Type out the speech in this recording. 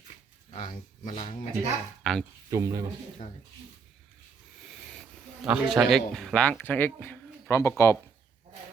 อ่างมาล้างมาแช่ อ่างจุ่มเลยป่ะ ใช่ เอาช่างเอ็กล้างช่างเอ็กพร้อมประกอบ